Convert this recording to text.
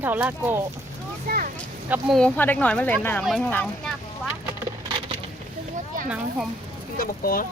เถาลาโก กับหมูพาเด็กหน่อยมาเล่นน้ำเมืองข้างหลัง นังหอม